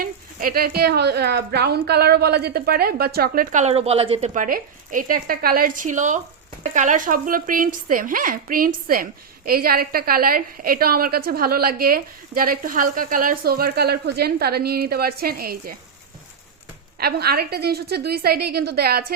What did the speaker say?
এটাকে ব্রাউন কালারও বলা যেতে পারে বা চকলেট কালারও বলা যেতে পারে। এটা একটা কালার ছিল। কালার সবগুলো প্রিন্ট সেম, হ্যাঁ, প্রিন্ট সেম। এই যে আরেকটা কালার, এটাও আমার কাছে ভালো লাগে। যারা একটু হালকা colour, sober colour খোঁজেন তারা নিয়ে নিতে পারছেন। এই যে, এবং আরেকটা জিনিস হচ্ছে দুই সাইডেই কিন্তু দেয়া আছে।